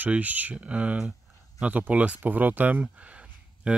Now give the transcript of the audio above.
Przyjść na to pole z powrotem.